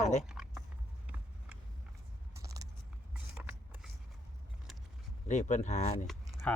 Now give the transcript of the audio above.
เด้ เลขเพิ่นหานี่